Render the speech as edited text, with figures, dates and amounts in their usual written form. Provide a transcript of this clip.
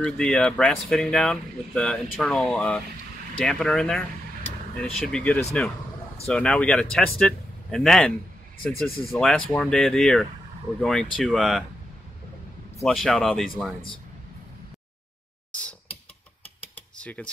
Screwed the brass fitting down with the internal dampener in there, and it should be good as new. So now we got to test it, and then, since this is the last warm day of the year, we're going to flush out all these lines. So you can